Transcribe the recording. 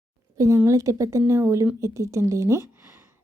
അപ്പോൾ ഞങ്ങളെത്തിയപ്പോൾ തന്നെ ഓലും എത്തിയിട്ടുണ്ടേന്.